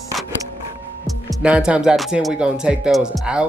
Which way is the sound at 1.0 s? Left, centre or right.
Centre.